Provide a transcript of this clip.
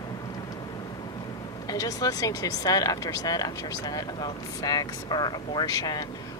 And just listening to set after set after set about sex or abortion.